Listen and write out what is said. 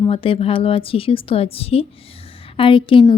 মতে ভালো আছি, সুস্থ আছি। আর একটি।